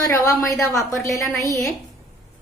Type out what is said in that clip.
रवा मैदा वापरलेला नाहीये.